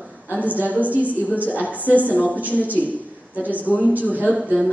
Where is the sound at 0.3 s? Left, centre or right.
Right.